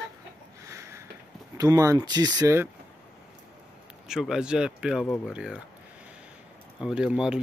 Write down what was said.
Duman, cise. Çok acayip bir hava var ya. Buraya marul.